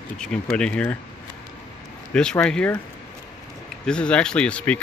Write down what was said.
that you can put in here. This right here, this is actually a speaker.